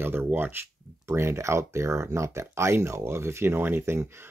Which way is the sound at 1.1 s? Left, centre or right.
Right.